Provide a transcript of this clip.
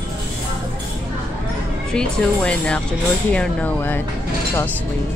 3, 2, 1, action. We're here now at Causeway.